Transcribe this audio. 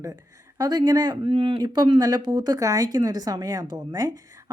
അതിങ്ങനെ ഇപ്പം നല്ല പൂത്ത് കായ്ക്കുന്നൊരു സമയമാണെന്ന് തോന്നുന്നേ.